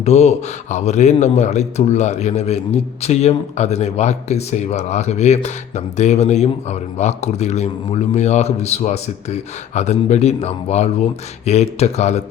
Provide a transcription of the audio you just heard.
உண்டோ அவரே நம்மை அழைத்துள்ளார். எனவே நிச்சயம் அதனை வாய்க்க செய்வார். ஆகவே நம் தேவனையும் அவரின் வாக்குறுதிகளையும் முழுமையாக விசுவாசித்து அதன்படி நாம் வாழ்வோம். ஏற்ற காலத்தில்.